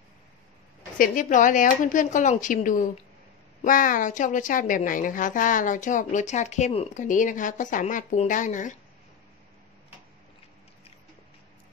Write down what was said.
เสร็จเรียบร้อยแล้วเพื่อนๆก็ลองชิมดู ว่าเราชอบรสชาติแบบไหนนะคะถ้าเราชอบรสชาติเข้มกว่านี้นะคะก็สามารถปรุงได้นะ